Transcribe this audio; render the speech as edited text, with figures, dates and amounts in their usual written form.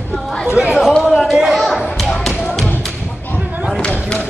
打つ方だね。マリカ気をつ